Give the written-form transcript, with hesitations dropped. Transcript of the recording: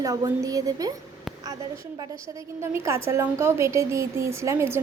লবণ দিয়ে দেবে। আদা রসুন বাটার সাথে কিন্তু আমি কাঁচা লঙ্কাও বেটে দিয়ে দিয়েছিলাম, এর জন্য।